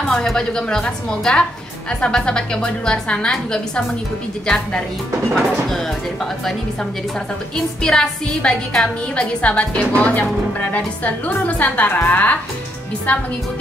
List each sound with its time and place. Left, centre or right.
0.1 s a woman's voice: centre
5.3 s speech: centre
7.8 s a woman's voice: centre